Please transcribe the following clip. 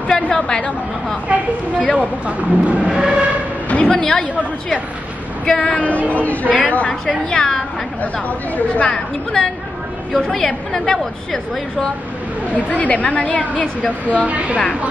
专挑白的红的喝，皮的我不喝。你说你要以后出去跟别人谈生意啊，谈什么的，是吧？你不能，有时候也不能带我去，所以说你自己得慢慢练习着喝，是吧？